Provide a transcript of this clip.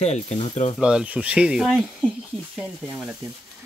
Que nosotros... Lo del subsidio. Ay, Giselle se llama la tienda.